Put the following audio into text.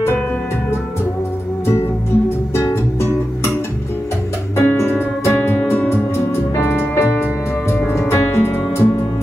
(no speech)